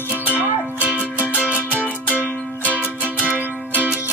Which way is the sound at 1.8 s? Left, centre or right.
Left.